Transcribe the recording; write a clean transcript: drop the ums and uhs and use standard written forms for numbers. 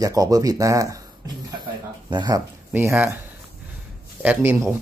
อย่ากรอกเบอร์ผิดนะฮะ ไปครับ นะครับ นี่ฮะ แอดมินผม